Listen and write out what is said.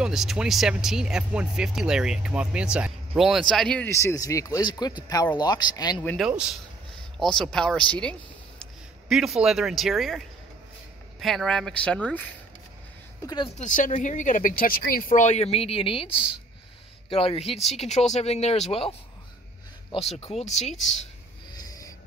On this 2017 F-150 Lariat. Come off me inside. Rolling inside here, you see this vehicle is equipped with power locks and windows. Also power seating. Beautiful leather interior. Panoramic sunroof. Looking at the center here, you got a big touchscreen for all your media needs. Got all your heated seat controls and everything there as well. Also cooled seats.